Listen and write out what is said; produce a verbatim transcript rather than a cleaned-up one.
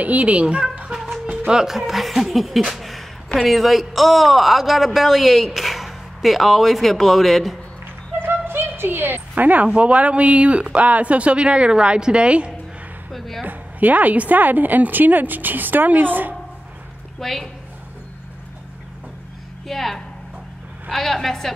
Eating. Look, Penny. Penny's like, oh, I got a bellyache. They always get bloated. Look how cute she is. I know. Well, why don't we, uh, so Sylvie and I are gonna ride today. Wait, we are? Yeah, you said. And Chino, Storm needs. No. Wait. Yeah. I got messed up.